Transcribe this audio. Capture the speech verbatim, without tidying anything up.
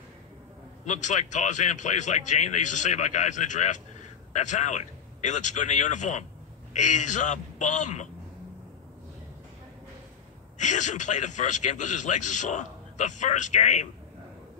Looks like Tarzan, plays like Jane, they used to say about guys in the draft. That's Howard. He looks good in a uniform. He's a bum. He doesn't play the first game because his legs are sore. The first game?